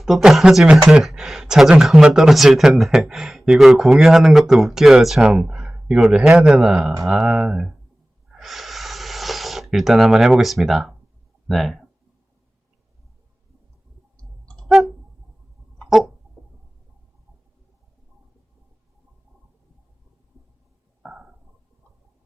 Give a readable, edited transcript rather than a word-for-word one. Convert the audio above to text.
또 떨어지면 자존감만 떨어질 텐데 이걸 공유하는 것도 웃겨요, 참. 이거를 해야 되나. 아. 일단 한번 해보겠습니다. 네. 어?